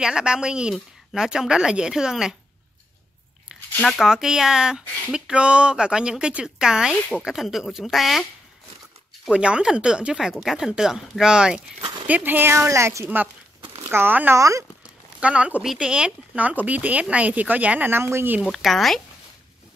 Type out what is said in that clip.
Giá là 30.000. Nó trông rất là dễ thương này. Nó có cái micro và có những cái chữ cái của các thần tượng của chúng ta. Của nhóm thần tượng chứ phải của các thần tượng. Rồi, tiếp theo là chị Mập có nón. Có nón của BTS. Nón của BTS này thì có giá là 50.000 một cái.